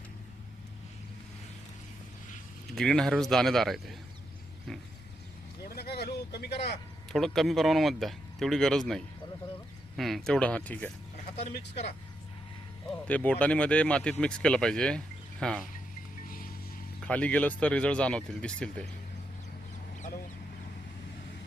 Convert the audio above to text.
Green harvest दाणेदार आहे ते. एवढं नका घालू, कमी करा. थोडं कमी प्रमाणामध्ये द्या, तेवढी गरज नाही. तेवढं हां, ठीक आहे. आणि हाताने मिक्स करा. ते बोटानीमध्ये मातीत मिक्स केलं पाहिजे. हां, खाली गेलंच तर रिझल्ट जाणवतील, दिसतील ते. हॅलो.